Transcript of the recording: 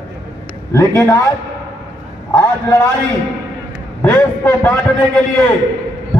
लेकिन आज लड़ाई देश को बांटने के लिए।